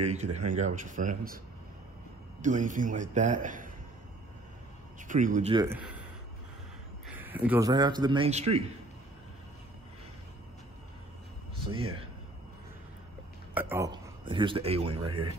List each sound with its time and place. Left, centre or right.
0.0 s a man's voice: centre
2.4 s a man's voice: right
5.0 s speech: right; by 6.0 s centre
7.2 s a man's voice: centre
11.7 s a man's voice: centre
13.6 s a man's voice: centre